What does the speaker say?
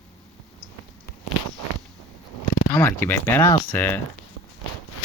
আমার কি ভাই প্যারা আছে?